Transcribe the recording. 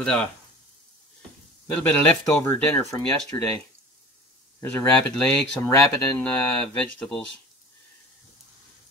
A little bit of leftover dinner from yesterday. There's a rabbit leg, some rabbit and vegetables.